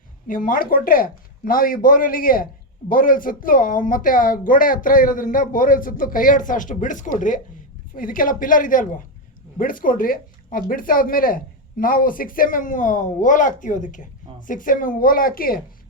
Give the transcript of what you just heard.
ನೀವು ಮಾಡಿಕೊಟ್ರೆ ನಾವು ಈ ಬೋರ್ವೆಲ್ಲಿಗೆ, ಬೋರ್ವೆಲ್ ಸುತ್ತಲೂ ಮತ್ತು ಆ ಗೋಡೆ ಹತ್ರ ಇರೋದ್ರಿಂದ ಬೋರ್ವೆಲ್ ಸುತ್ತಲೂ ಕೈ ಆಡ್ಸೋ ಅಷ್ಟು ಬಿಡಿಸ್ಕೊಡ್ರಿ. ಇದಕ್ಕೆಲ್ಲ ಪಿಲ್ಲರ್ ಇದೆ ಅಲ್ವಾ, ಬಿಡಿಸ್ಕೊಡ್ರಿ. ಅದು ಬಿಡಿಸಾದ್ಮೇಲೆ ನಾವು 6 mm ಹೋಲ್ ಹಾಕ್ತೀವಿ ಅದಕ್ಕೆ. 6 mm ಹೋಲ್ ಹಾಕಿ.